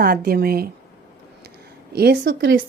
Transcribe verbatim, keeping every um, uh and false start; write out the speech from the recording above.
సాధ్యమే. యేసుక్రీస్తు.